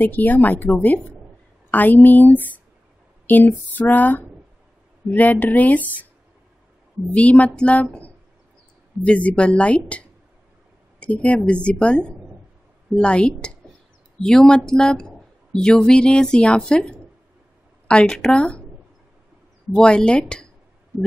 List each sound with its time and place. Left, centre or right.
0.0 s speech: left
3.3 s a sound: left
3.7 s speech: left
7.2 s speech: centre
19.7 s speech: centre